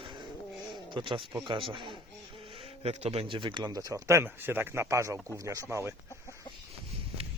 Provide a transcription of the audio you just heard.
To czas pokaże, jak to będzie wyglądać. O, ten się tak naparzał, gówniarz mały.